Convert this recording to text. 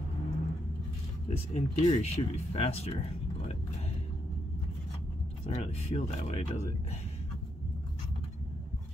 This in theory should be faster, but it doesn't really feel that way, does it?